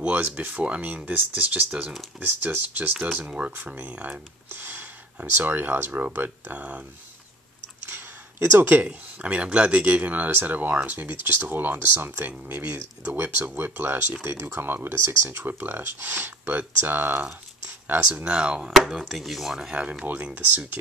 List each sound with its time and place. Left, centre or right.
0.0 s speech: right
2.1 s speech: right
3.3 s speech: centre
3.6 s speech: right
7.8 s a sound: right
9.2 s speech: right
14.2 s speech: right
18.4 s speech: centre
19.7 s speech: right